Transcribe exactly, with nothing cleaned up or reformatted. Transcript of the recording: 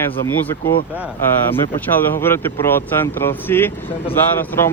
За музику. Так, Е, Ми почали говорити про Central Cee. Central Зараз Рома.